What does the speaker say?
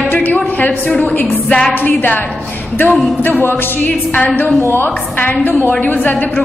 Eptitude helps you do exactly that. The worksheets and the mocks and the modules that they